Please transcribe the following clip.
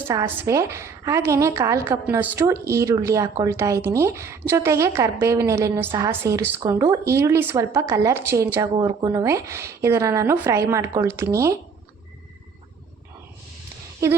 ಸಾಸಿವೆ, ಹಾಗೆಯೇ 1/4 ಕಪ್ನಷ್ಟು ಈರುಳ್ಳಿ ಹಾಕ್ಕೊಳ್ತಾ ಇದ್ದೀನಿ. ಜೊತೆಗೆ ಕರಿಬೇವಿನ ಎಲೆಯೂ ಸಹ ಸೇರಿಸ್ಕೊಂಡು ಈರುಳ್ಳಿ ಸ್ವಲ್ಪ ಕಲರ್ ಚೇಂಜ್ ಆಗೋವರೆಗೂ ಇದನ್ನು ನಾನು ಫ್ರೈ ಮಾಡ್ಕೊಳ್ತೀನಿ. ಇದು.